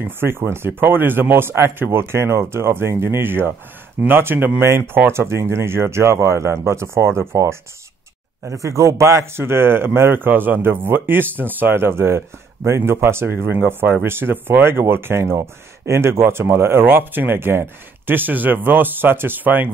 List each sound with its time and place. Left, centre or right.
0.0 s speech: right
8.6 s speech: right